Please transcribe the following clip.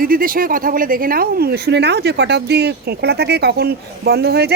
দিদিদের সঙ্গে কথা বলে দেখে নাও, শুনে নাও যে কটা অবধি খোলা থাকে, কখন বন্ধ হয়ে যায়।